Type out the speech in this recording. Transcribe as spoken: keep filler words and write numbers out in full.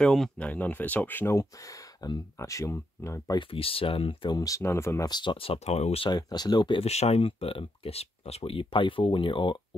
Film. No, none of it's optional. Um, actually, on you know, both these um, films, none of them have subtitles, so that's a little bit of a shame, but um, I guess that's what you pay for when you're